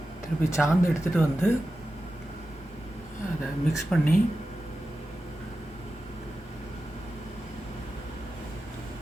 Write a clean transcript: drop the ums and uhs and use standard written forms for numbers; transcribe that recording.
திருப்பி சாந்து எடுத்துகிட்டு வந்து அதை மிக்ஸ் பண்ணி.